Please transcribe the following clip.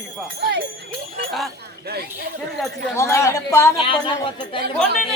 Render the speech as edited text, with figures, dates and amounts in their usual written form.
முகம் எடுப்பான பொண்ணு. பொண்ணு.